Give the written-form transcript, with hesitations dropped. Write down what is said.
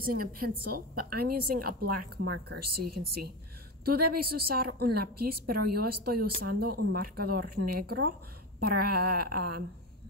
Using a pencil, but I'm using a black marker so you can see. Tú debes usar un lápiz, pero yo estoy usando un marcador negro para